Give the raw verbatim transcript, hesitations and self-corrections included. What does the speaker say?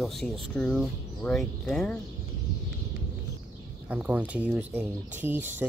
You'll see a screw right there. I'm going to use a T six.